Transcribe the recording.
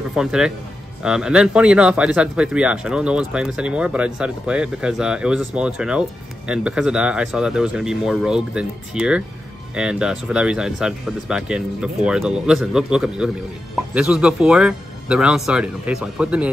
Performed today. And then funny enough, I decided to play 3 Ash. I know no one's playing this anymore, but I decided to play it because it was a smaller turnout, and because of that, I saw that there was going to be more Rogue than Tear. And so for that reason, I decided to put this back in before the... Listen, look at me, look at me, look at me. This was before the round started, okay? So I put them in.